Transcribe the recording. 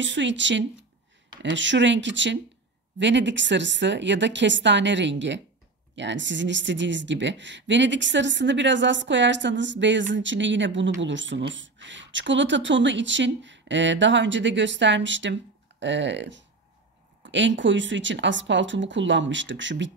Için, şu renk için Venedik sarısı ya da kestane rengi. Yani sizin istediğiniz gibi. Venedik sarısını biraz az koyarsanız beyazın içine yine bunu bulursunuz. Çikolata tonu için daha önce de göstermiştim. En koyusu için asfaltumu kullanmıştık. Şu.